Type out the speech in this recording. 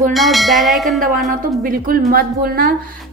भूलना और bell icon दबाना तो बिल्कुल मत भूलना।